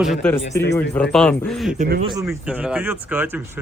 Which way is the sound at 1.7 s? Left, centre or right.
Right.